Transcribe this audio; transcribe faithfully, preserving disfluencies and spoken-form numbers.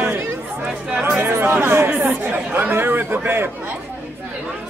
I'm here with the babe.